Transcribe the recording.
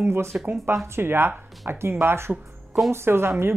Você compartilhar aqui embaixo com os seus amigos.